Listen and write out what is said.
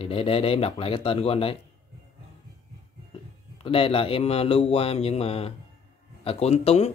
Thì để em đọc lại cái tên của anh đấy. Đây là em lưu qua nhưng mà của anh Tuấn.